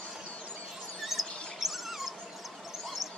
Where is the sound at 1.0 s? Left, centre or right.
Centre.